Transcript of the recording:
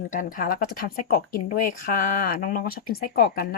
กันค่ะ แล้วก็จะทำไส้กรอกกินด้วยค่ะ น้องๆก็ชอบกินไส้กรอกกันนะ